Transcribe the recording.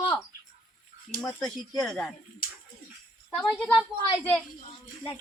કિંમત તો 70,000. તમે કેટલા પોહાય છે?